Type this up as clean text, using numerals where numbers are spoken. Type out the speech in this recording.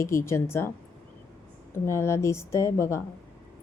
किचनचा, तुम्हाला दिसतंय बघा.